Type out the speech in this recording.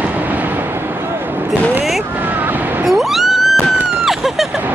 で、うわ。